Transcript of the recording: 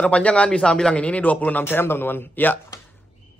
Kepanjangan bisa ambil yang ini 26 cm teman-teman. Ya.